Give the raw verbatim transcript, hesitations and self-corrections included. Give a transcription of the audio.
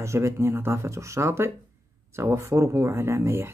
أعجبتني نظافة الشاطئ، توفره على ما يحتاج.